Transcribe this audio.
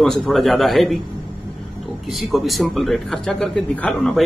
से थोड़ा ज्यादा है भी। तो किसी को भी सिंपल रेट खर्चा करके दिखा लो ना भाई।